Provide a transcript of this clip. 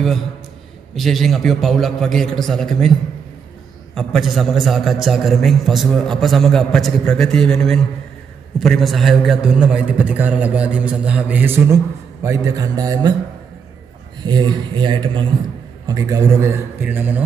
විශේෂයෙන් අපිව පවුලක් වගේ එකට සලකමින් අප්පච්චි සමග සාකච්ඡා කරමින් පසුව අප සමග අප්පච්චිගේ ප්‍රගතිය වෙනුවෙන් උපරිම සහයෝගයක් දුන්න වෛද්‍ය ප්‍රතිකාර ලබා දීම සඳහා වෙහෙසුණු වෛද්‍ය කණ්ඩායම ඒ අයට මං මගේ ගෞරවය පිරිනමනවා.